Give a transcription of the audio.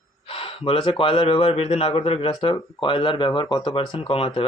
বলেছে কয়লার ব্যবহার বৃদ্ধি না করতে হলে গৃহস্থ কয়লার ব্যবহার কত পার্সেন্ট কমাতে হবে?